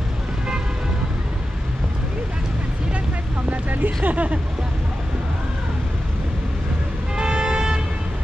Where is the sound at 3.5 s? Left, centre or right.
Right.